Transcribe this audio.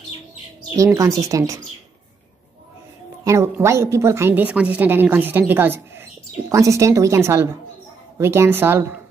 Inconsistent. And why people find this consistent and inconsistent? Because consistent we can solve. We can solve.